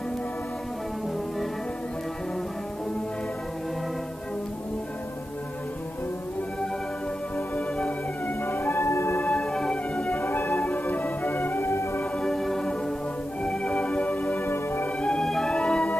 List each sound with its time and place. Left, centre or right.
7.3 s music: left
8.5 s music: left
9.2 s music: left
10.2 s music: left
11.6 s music: left
12.2 s music: centre
13.4 s music: left
14.4 s music: left
15.0 s music: centre
15.2 s music: centre
15.5 s music: centre